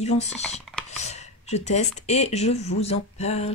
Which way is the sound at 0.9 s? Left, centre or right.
Centre.